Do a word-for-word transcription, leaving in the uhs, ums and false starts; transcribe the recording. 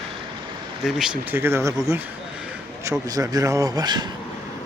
Demiştim, Tekirdağ'da bugün çok güzel bir hava var.